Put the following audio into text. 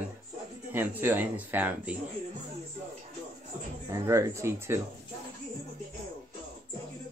Him too, and his family. And Rarity too.